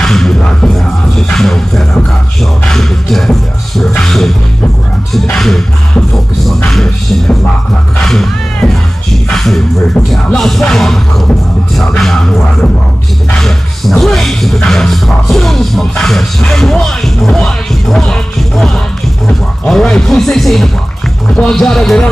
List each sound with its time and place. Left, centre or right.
0.0 s music: centre
5.3 s music: centre
6.7 s music: centre
13.4 s speech: centre
19.2 s music: centre
21.3 s speech: centre